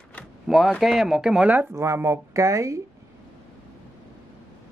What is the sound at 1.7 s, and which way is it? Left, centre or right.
Speech, right.